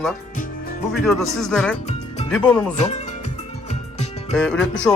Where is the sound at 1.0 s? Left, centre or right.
Centre.